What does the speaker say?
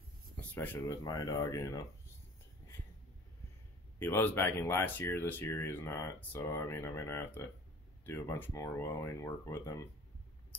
Especially with my dog, you know. He loves backing last year, this year he's not. So, I mean, I'm going to have to do a bunch more welling work with him.